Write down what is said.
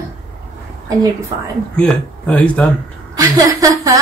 And he'd be fine. Yeah, no, he's done.